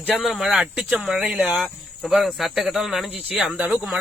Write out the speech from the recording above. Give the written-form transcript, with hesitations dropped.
மழை அடிச்ச மழையில பாருங்க, சட்டை கட்டாலும் நனைஞ்சிச்சு. அந்த அளவுக்கு மழை.